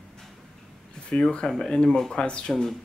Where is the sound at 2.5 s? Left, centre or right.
Centre.